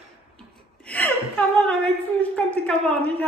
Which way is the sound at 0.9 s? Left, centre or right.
Centre.